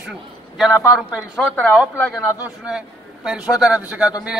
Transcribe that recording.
Για να πάρουν περισσότερα όπλα, για να δώσουν περισσότερα δισεκατομμύρια.